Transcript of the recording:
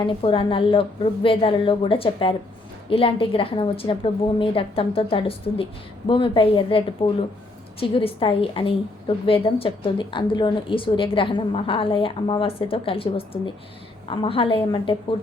పురాణాల్లో, ఋగ్వేదాలలో కూడా చెప్పారు. ఇలాంటి గ్రహణం వచ్చినప్పుడు భూమి రక్తంతో తడుస్తుంది. భూమిపై ఎర్రటి పూలు చిగురిస్తాయి అని ఋగ్వేదం చెప్తుంది. అందులోనూ ఈ సూర్యగ్రహణం మహాలయ అమావాస్యతో కలిసి వస్తుంది. మహాలయం అంటే పూర్తి.